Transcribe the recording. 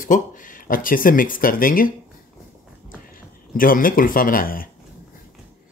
इसको अच्छे से मिक्स कर देंगे जो हमने कुल्फ़ा बनाया है।